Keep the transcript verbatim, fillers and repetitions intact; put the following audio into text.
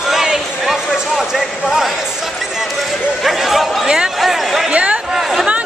Yep. Yep. Come on.